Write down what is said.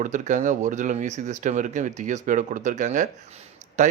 கொடுத்துருக்காங்க. Original music system இருக்குது. With யூஎஸ்பியோட கொடுத்துருக்காங்க.